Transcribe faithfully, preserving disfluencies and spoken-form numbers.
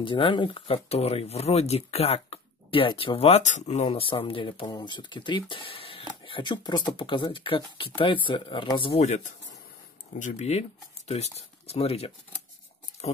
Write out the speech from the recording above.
Динамик, который вроде как пять ватт, но на самом деле, по-моему, все-таки три. Хочу просто показать, как китайцы разводят джей би эл. То есть, смотрите.